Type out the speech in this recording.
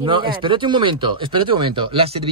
No, espérate un momento, espérate un momento. La servilleta.